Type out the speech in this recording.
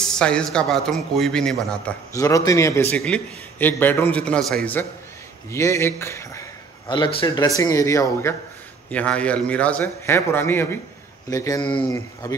Size का bathroom कोई भी नहीं बनाता, ज़रूरत ही नहीं है बेसिकली, एक बेडरूम जितना साइज़ है। ये एक अलग से ड्रेसिंग एरिया हो गया। यहाँ ये अलमीराज है पुरानी अभी, लेकिन अभी।